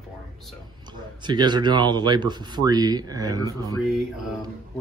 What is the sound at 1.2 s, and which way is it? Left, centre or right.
Speech, centre.